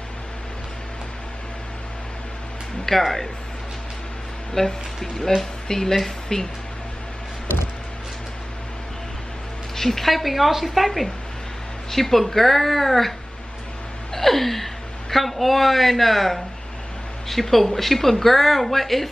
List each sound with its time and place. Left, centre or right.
3.0 s speech: centre
4.6 s speech: left
9.8 s a woman's voice: centre
11.9 s speech: centre
14.1 s a woman's voice: centre